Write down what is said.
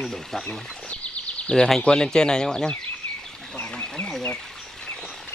Đổ chặt luôn. Bây giờ hành quân lên trên này nha các bạn nhé.